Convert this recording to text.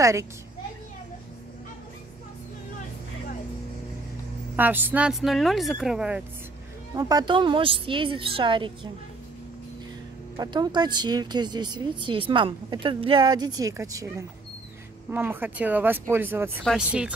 Шарики. А в 16:00 закрывается. Ну, потом можешь съездить в шарики. Потом качельки здесь, видите, есть. Мам, это для детей качели. Мама хотела воспользоваться. По всей.